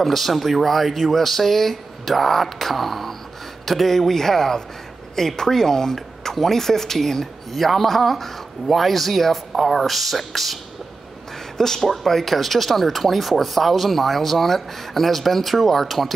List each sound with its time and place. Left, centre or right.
0.0 s speech: centre
11.5 s speech: centre